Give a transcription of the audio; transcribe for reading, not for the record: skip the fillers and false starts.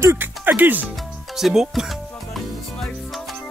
Duc à Guise. C'est beau.